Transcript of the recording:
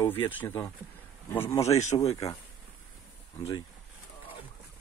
Wiecznie to może jeszcze łyka. Andrzej.